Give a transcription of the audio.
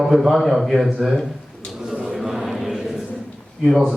Zdobywania wiedzy i